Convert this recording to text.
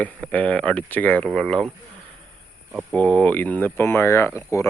അടിച്ചു കയറും വെള്ളം. അപ്പോൾ ഇന്നിപ്പം മഴ കുറവ്.